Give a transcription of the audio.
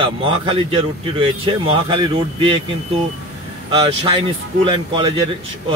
মহাখালীর যে রুটটি রয়েছে, মহাখালী রুট দিয়ে কিন্তু shine school and কলেজের